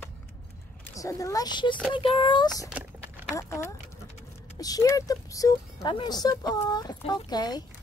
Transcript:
So delicious, my girls. Share the soup. I mean soup. Oh, okay.